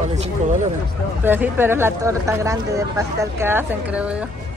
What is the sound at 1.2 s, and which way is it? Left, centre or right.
Speech, centre.